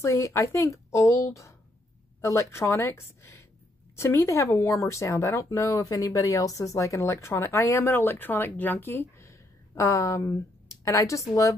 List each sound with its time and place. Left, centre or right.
0.0 s speech: left
9.8 s a woman's voice: left